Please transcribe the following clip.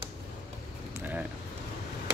Đấy.